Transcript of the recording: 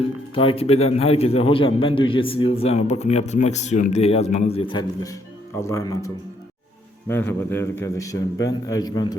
Takip eden herkese hocam ben de ücretsiz yıldızname bakımı yaptırmak istiyorum diye yazmanız yeterlidir. Allah'a emanet olun. Merhaba değerli kardeşlerim, ben Ercüment.